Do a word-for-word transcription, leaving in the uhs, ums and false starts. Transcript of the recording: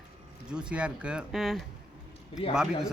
ஜூஸியாக இருக்குது. ஆ. பார்பிக்யூ.